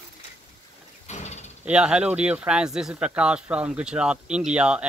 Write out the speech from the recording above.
Yeah, hello dear friends, this is Prakash from Gujarat, India.